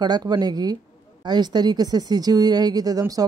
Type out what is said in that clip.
कड़क बनेगी। और इस तरीके से सीझी हुई रहेगी तो एकदम सॉफ्ट।